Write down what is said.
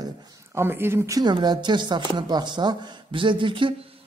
Amma 22 nömrəli test tapşırığına baxsaq, bizə deyir ki,